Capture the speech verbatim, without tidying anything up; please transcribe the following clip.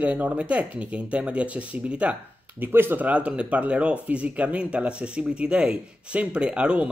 Le norme tecniche in tema di accessibilità. Di questo tra l'altro ne parlerò fisicamente all'Accessibility Day, sempre a Roma.